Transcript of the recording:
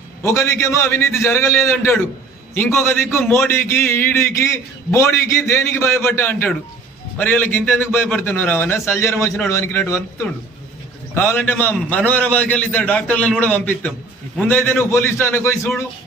ఒక దిక్కేమో అవినీతి జరగలేదంటాడు, ఇంకొక దిక్కు మోడీకి, ఈడీకి, బోడీకి దేనికి భయపడ్డా అంటాడు. మరి వీళ్ళకి ఇంతెందుకు భయపడుతున్నారు? రావన్నా సల్జరం వచ్చినాడు వణికినట్టు వణుకుతుండు. కావాలంటే మా మనోహరాబాద్కి వెళ్ళి ఇద్దరు డాక్టర్లను కూడా పంపిస్తాం. ముందైతే నువ్వు పోలీస్ స్టేషన్కి పోయి చూడు.